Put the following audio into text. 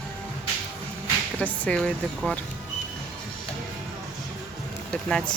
Красивий декор. 15.